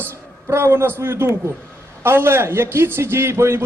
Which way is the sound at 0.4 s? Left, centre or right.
Right.